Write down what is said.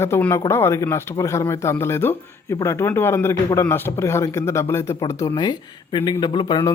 ఉన్నా కూడా వారికి నష్టపరిహారం అయితే అందలేదు. ఇప్పుడు అటువంటి వారందరికీ కూడా నష్టపరిహారం కింద డబ్బులు అయితే పడుతున్నాయి. పెండింగ్ డబ్బులు 12.